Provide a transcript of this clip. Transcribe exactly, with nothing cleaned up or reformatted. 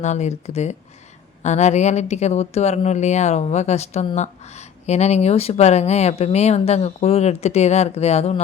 நாள் இருக்குது. ஆனால் ரியாலிட்டிக்கு அது ஒத்து வரணும் இல்லையா? ரொம்ப கஷ்டம்தான். ஏன்னா நீங்கள் யோசிச்சு பாருங்கள், எப்போயுமே வந்து அங்கே குளிர் எடுத்துகிட்டே தான் இருக்குது. அதுவும்.